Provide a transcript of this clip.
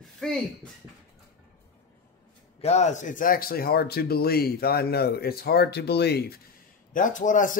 Feet. Guys, it's actually hard to believe. I know, it's hard to believe. That's what I said.